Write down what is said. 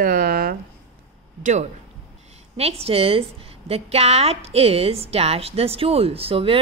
The door. Next is the cat is dash the stool. So where